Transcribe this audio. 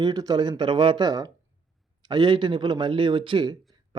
నీటి తొలగిన తర్వాత ఐఐటి నిపుణులు మళ్ళీ వచ్చి.